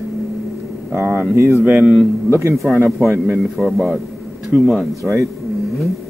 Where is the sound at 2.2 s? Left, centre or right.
Right.